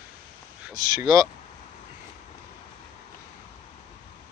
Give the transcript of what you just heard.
Сега.